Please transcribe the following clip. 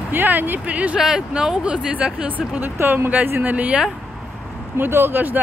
И они переезжают на угол. Здесь закрылся продуктовый магазин «Алия». Мы долго ждали.